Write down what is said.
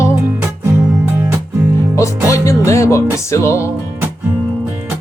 Господнє небо і село.